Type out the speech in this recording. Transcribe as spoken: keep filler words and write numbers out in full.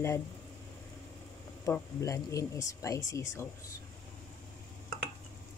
Blood, pork blood in spicy sauce.